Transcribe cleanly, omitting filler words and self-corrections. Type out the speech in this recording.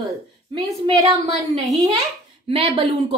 Means मेरा मन नहीं है, मैं बलून को।